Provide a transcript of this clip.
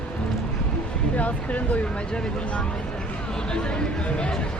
Biraz karın doyurmaca ve dinlenmece.